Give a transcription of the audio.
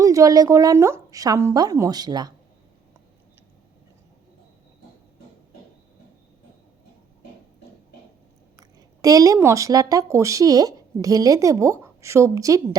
জলে গোলানো সাম্বার মশলা। তেলে মশলাটা কষিয়ে ঢেলে দেব সবজির।